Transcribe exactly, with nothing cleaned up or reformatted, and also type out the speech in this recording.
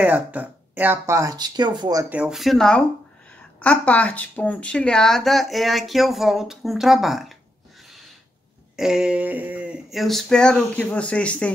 É a parte que eu vou até o final, a parte pontilhada é a que eu volto com o trabalho. É, eu espero que vocês tenham